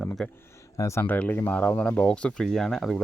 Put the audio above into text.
നമുക്ക് സൺറൈഡറിലേക്ക് മാറാവുന്നതാണ്. Box free ആണ്. അതുകൂടാതെ.